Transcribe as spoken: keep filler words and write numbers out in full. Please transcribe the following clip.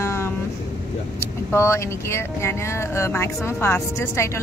ഇപ്പോൾ എനിക്ക് ഞാൻ മാക്സിമം ഫാസ്റ്റസ്റ്റ് ആയിട്ടുള്ള.